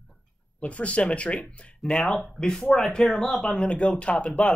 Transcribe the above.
Look for symmetry. Now, before I pair them up, I'm going to go top and bottom.